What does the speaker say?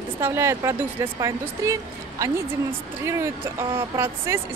Доставляют продукцию для СПА-индустрии, они демонстрируют процесс.